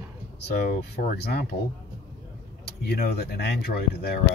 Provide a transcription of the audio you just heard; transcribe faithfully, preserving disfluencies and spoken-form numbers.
So for example, you know that in Android there are